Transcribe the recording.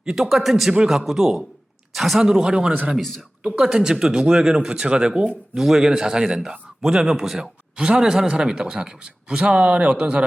이 똑같은 집을 갖고도 자산으로 활용하는 사람이 있어요. 똑같은 집도 누구에게는 부채가 되고 누구에게는 자산이 된다. 뭐냐면 보세요. 부산에 사는 사람이 있다고 생각해 보세요. 부산에 어떤 사람이